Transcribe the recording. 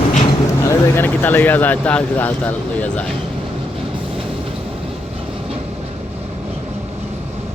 আর এখানে কিতা লইয়া যায়, তার কিতা লইয়া যায়।